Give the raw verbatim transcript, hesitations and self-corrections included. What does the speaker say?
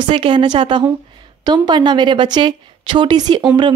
से कहना चाहता हूँ, तुम पढ़ना मेरे बच्चे, छोटी सी उम्र।